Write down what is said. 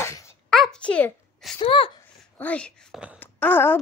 Апти, что? Ой.